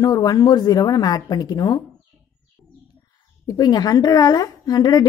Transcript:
இன்னும் ஒரு one more ஜீரோவை நம்ம ஆட் பண்ணிக்கணும். இப்போ இங்கே 100ஆல் 100.